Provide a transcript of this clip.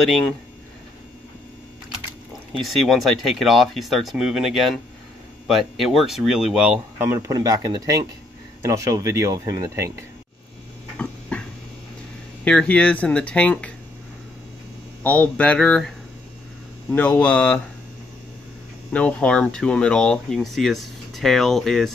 You see, once I take it off, he starts moving again, but it works really well. I'm going to put him back in the tank, and I'll show a video of him in the tank. Here he is in the tank, all better, no harm to him at all. You can see his tail is